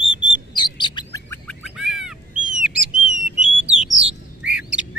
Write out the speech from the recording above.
(no speech)